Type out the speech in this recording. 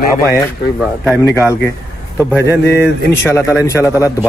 आप आए हैं टाइम निकाल के। तो भाईजान ये इंशाअल्लाह ताला।